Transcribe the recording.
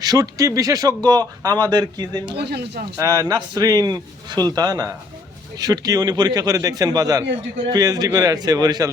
শুটকি বিশেষজ্ঞ আমাদের কি নাসরিন সুলতানা শুটকি উনি পরীক্ষা করে দেখছেন বাজার, পিএইচডি করে আসছে বরিশাল।